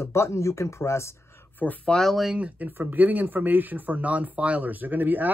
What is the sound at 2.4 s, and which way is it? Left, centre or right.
Speech, right.